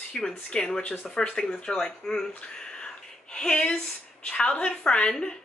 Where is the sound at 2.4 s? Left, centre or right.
Centre.